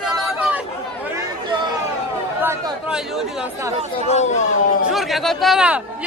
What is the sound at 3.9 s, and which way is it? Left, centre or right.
Speech, left.